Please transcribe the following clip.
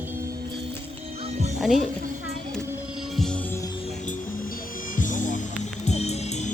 อันนี้